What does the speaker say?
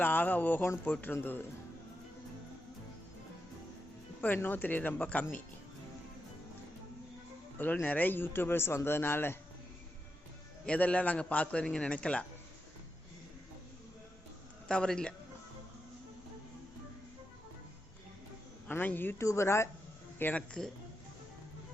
ஆகா ஓகோன்னு போயிட்டு இருந்தது. இப்போ என்னவோ தெரியல, ரொம்ப கம்மி. ஒரு நிறைய யூடியூபர்ஸ் வந்ததுனால எதெல்லாம் நாங்கள் பார்க்கல நீங்கள் நினைக்கலாம், தவறில்லை. ஆனால் யூடியூபராக எனக்கு.